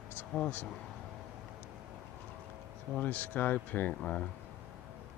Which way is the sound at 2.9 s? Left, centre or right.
Left.